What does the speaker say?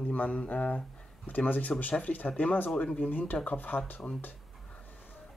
Mit denen man sich so beschäftigt hat, immer so irgendwie im Hinterkopf hat und.